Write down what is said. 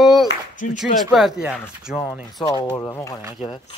Uchinchi partiyamiz. Joning sog' o'rlama qarang akalar.